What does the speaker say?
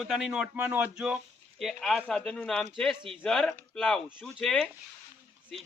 પોતાની નોટમાં નોંધજો કે આ સાધનનું નામ છે સીઝર પ્લાવ. શું છે?